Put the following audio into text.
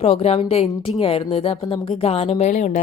പ്രോഗ്രാമിന്റെ എൻഡിങ് ആയിരുന്നു ഇത്. അപ്പം നമുക്ക് ഗാനമേള ഉണ്ടായിരുന്നു.